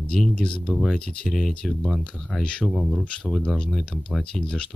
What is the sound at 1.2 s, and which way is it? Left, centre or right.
Speech, centre.